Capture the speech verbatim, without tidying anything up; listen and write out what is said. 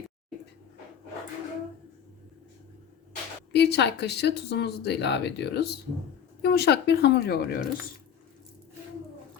Bir çay kaşığı tuzumuzu da ilave ediyoruz. Yumuşak bir hamur yoğuruyoruz.